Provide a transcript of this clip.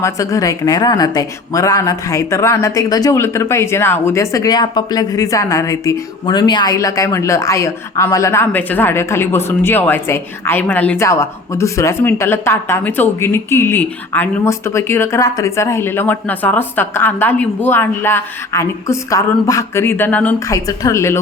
मामाचं घर आहे की नाही रानात आहे. मग रानात आहे तर रानात एकदा जेवलं तर पाहिजे ना. उद्या सगळे आपापल्या घरी जाणार आहे ती. म्हणून मी आईला काय म्हणलं, आय आम्हाला ना आंब्याच्या झाडाखाली बसून जेवायचं आहे. आई म्हणाली जावा. मग दुसऱ्याच मिनिटाला ताटं आम्ही चौघींनी केली आणि मस्तपैकी रात्रीचा राहिलेला मटणाचा रस्सा, कांदा लिंबू आणला आणि कुस्करून भाकरी दणाणून खायचं ठरलेलं.